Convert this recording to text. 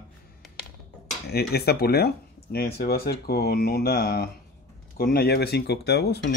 Esta polea se va a hacer con una llave 5 octavos, una